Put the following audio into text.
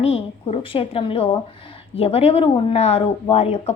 కురుక్షేత్రంలో ఎవరెవరు ఉన్నారు, వారి యొక్క